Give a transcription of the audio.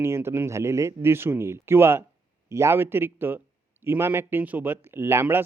नियंत्रण झालेले दिसून येईल. किंवा या व्यतिरिक्त इमामॅक्टिनसोबत लॅम्बडा.